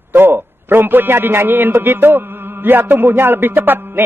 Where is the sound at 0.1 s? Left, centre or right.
Right.